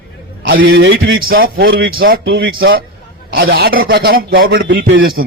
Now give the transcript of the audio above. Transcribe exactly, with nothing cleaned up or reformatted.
అది eight వీక్సా, four వీక్సా, two వీక్సా, అది order ప్రకారం government bill pay చేస్తుంది.